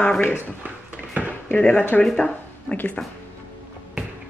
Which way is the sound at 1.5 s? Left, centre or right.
Left.